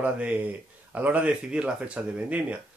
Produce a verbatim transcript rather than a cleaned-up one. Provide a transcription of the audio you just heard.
Hora de, a la hora de decidir la fecha de vendimia.